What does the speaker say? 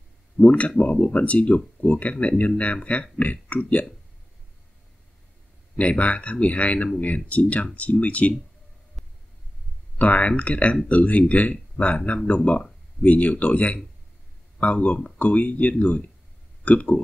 muốn cắt bỏ bộ phận sinh dục của các nạn nhân nam khác để trút giận. Ngày 3 tháng 12 năm 1999, tòa án kết án tử hình Kế và 5 đồng bọn vì nhiều tội danh, bao gồm cố ý giết người, cướp của.